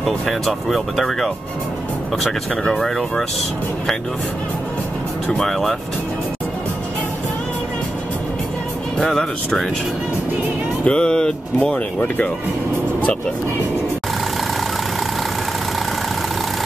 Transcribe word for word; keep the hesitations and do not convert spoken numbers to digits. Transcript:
Both hands off the wheel, but there we go. Looks like it's gonna go right over us, kind of, to my left. Yeah, that is strange. Good morning. Where'd it go? It's up there.